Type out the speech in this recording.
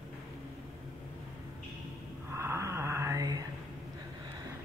Hi.